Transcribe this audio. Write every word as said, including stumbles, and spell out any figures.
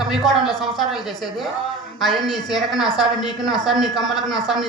మీ కోడంలో సంసారాలు చేసేది. అయ్యా, నీ చీరకు నా సారు, నీకు నా సారు, నీ కమ్మలకు నా సారు, నీ.